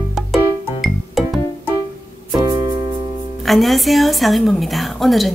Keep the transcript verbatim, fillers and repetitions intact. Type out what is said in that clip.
안녕하세요, 상의모입니다. 오늘은